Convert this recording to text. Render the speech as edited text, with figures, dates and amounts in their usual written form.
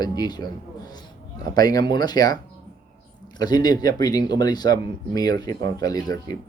Suggestion. Pahinga muna siya kasi hindi siya pwedeng umalis sa mayorship o sa leadership.